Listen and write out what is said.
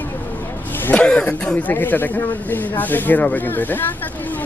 ঘেরটা দেখেন, নিচে ঘেরটা দেখেন, ঘের হবে কিন্তু এটা।